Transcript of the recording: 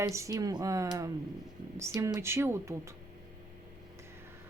Сім мечів тут.